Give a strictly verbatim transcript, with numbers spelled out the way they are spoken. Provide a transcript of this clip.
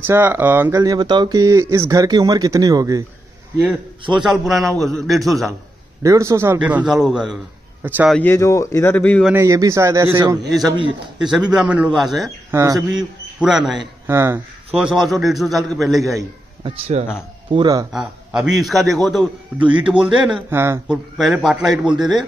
अच्छा अंकल, ये बताओ कि इस घर की उम्र कितनी होगी? ये सौ साल पुराना होगा, डेढ़ सौ साल। डेढ़ सौ साल पुराना। डेढ़ सौ साल होगा। अच्छा, ये जो इधर भी बने ये भी शायद ऐसे ही ये सब ये सभी ये सभी ब्राह्मण लोग आस है। हाँ। ये सभी पुराना है। हाँ। सौ सवा सौ डेढ़ सौ साल के पहले का ही। अच्छा। हाँ। पूरा। हाँ, अभी इसका देखो तो जो ईट बोलते हैं ना, हाँ। वो पहले पाटला ईट बोलते थे।